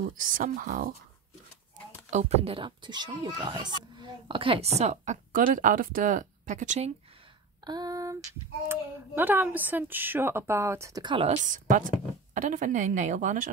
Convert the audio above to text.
Somehow open that up to show you guys. Okay, so I got it out of the packaging. Not 100% sure about the colors, but I don't have any nail varnish.